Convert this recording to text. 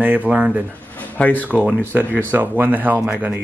May have learned in high school and you said to yourself, when the hell am I going to